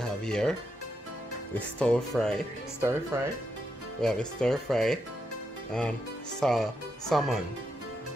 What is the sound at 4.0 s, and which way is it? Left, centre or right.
Speech, centre.